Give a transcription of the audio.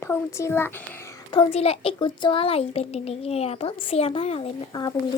ဖုန်းကြည့်လိုက်ဖုန်းကြည့်လိုက်အိတ်ကိုကြွားလိုက်ပဲနေနေခဲ့ရပေါ့။ဆရာမကလည်းမအားဘူးလေ။